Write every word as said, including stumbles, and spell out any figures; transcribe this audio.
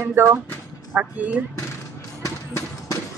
Aquí.